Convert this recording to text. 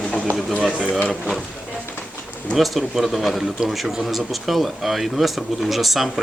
Буде віддавати аеропорт інвестору, передавати для того, щоб вони запускали, а інвестор буде вже сам.